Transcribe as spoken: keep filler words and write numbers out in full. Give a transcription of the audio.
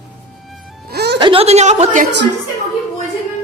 ওই নতুন জামা পরতে যাচ্ছি।